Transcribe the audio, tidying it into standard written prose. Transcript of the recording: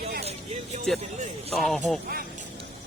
7-6